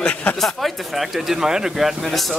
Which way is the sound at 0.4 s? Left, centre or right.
Centre.